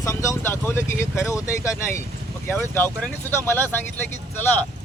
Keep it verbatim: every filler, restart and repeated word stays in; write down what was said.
समजावून दाखवलं की हे खरं होतंय का नाही. मग यावेळेस गावकऱ्यांनी सुद्धा मला सांगितलं की चला.